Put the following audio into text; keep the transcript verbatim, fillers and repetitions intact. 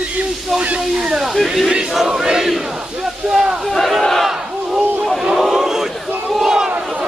Вічна Україна! Вічна Україна! Свята! Свята! Могутня! Соборна!